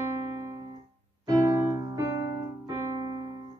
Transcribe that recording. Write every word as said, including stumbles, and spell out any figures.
(no speech)